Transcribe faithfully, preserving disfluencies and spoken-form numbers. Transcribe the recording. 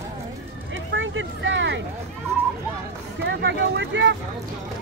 It's Frankenstein! Care if I go with you?